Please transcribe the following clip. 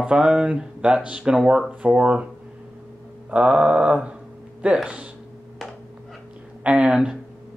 Phone, that's going to work for this. And